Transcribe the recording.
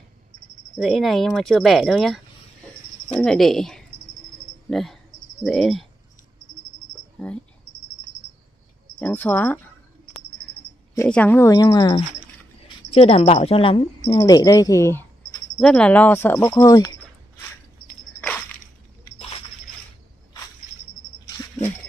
Rễ này nhưng mà chưa bẻ đâu nhá. Vẫn phải để. Đây, rễ này. Đấy. Trắng xóa. Rễ trắng rồi nhưng mà chưa đảm bảo cho lắm. Nhưng để đây thì rất là lo sợ bốc hơi. Đây.